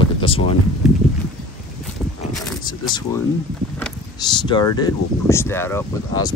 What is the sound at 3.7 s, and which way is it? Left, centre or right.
Speech, centre.